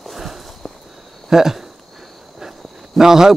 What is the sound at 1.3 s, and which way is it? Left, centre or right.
Speech, centre.